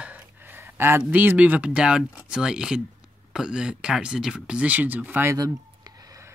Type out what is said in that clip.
And these move up and down so like you can put the characters in different positions and fire them.